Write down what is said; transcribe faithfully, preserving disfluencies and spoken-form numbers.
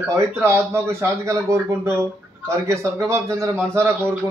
పవిత్ర ఆత్మకు శాంతి కల కోరుకుంటూ వారికి స్వర్గబాబు చంద్ర మనసారా కోరుకుంటూ.